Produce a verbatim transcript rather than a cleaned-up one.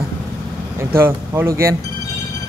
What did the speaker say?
Đèn thường halogen.